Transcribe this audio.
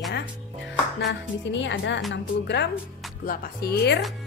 Ya. Nah, di sini ada 60 gram gula pasir.